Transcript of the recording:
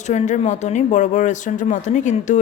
রেস্টুরেন্টের মতনই, বড় বড় রেস্টুরেন্টের মতনই, কিন্তু।